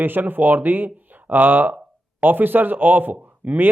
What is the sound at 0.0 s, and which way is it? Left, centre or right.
Speech, right.